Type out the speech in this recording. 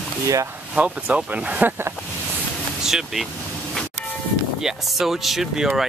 Yeah, hope it's open. Should be. Yeah, so it should be alright.